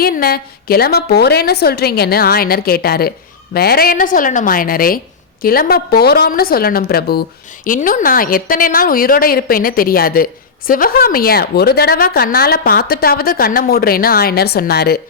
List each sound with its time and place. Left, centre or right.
0.0 s a woman's voice: left